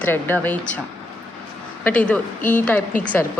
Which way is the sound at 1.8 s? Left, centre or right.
Centre.